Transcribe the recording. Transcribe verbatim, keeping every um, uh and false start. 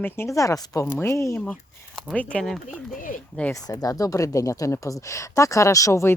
Пам'ятник зараз помиємо, викинемо. Добрий день. Да і все, да. Добрий день, а то не поз... Так хорошо видно.